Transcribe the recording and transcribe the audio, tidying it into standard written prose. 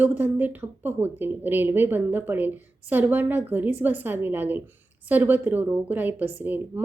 उद्योगधंदे ठप्प होतील, रेल्वे बंद पडेल, सर्वांना घरीच बसावे लागेल, सर्वत्र रोगराई पसरेल.